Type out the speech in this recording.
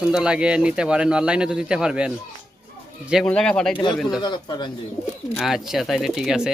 সুন্দর লাগে নিতে পারেন, অনলাইনে তো দিতে পারবেন, যে কোনো জায়গায় পাঠাইতে পারবেন তো? আচ্ছা তাইলে ঠিক আছে।